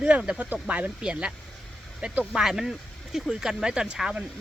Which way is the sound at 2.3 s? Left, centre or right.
Centre.